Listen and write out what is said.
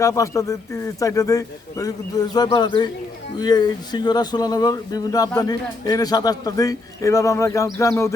5টা দিই, 4টা দিই, জয়পাড়া দিই, সিঙ্গরা, সোলানগর বিভিন্ন আমদানি এনে 7-8টা দিই। এইভাবে আমরা গ্রামেও।